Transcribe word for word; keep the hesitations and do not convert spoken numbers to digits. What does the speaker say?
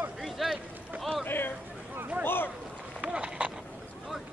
Present. Mark. Mark.